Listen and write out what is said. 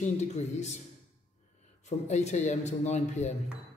Degrees from 8 a.m. till 9 p.m.